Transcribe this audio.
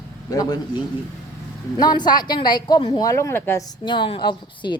เบิ่งเบิ่งอิงอิง นอนสะจังใดก้มหัวลงแล้วก็ย่องเอาสีด